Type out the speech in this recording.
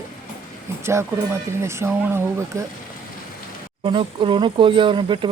ಈ ಚಹಾ ಕುಡಿದು ಮತ್ತೆ ಇಲ್ಲಿಂದ ಶ್ರವಣ ಹೋಗ್ಬೇಕು. ರೋಣಕ್ಕೆ ಹೋಗಿ ಅವ್ರನ್ನ ಬಿಟ್ಟು.